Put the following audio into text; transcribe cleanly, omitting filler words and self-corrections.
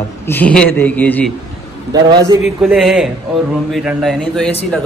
ये देखिए जी, दरवाजे भी खुले हैं और रूम भी ठंडा है, नहीं तो एसी लगा।